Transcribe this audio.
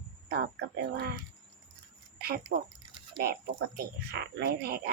ตอบกลับไปว่า แพ็คแบบปกติค่ะ ไม่แพ็ค